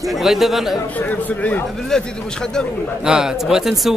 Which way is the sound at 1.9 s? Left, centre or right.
Centre.